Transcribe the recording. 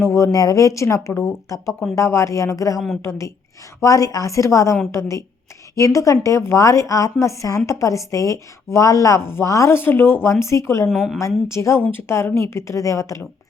నువ్వు నెరవేర్చినప్పుడు తప్పకుండా వారి అనుగ్రహం ఉంటుంది, వారి ఆశీర్వాదం ఉంటుంది. ఎందుకంటే వారి ఆత్మ శాంతపరిస్తే వాళ్ళ వారసులు వంశీకులను మంచిగా ఉంచుతారు నీ పితృదేవతలు.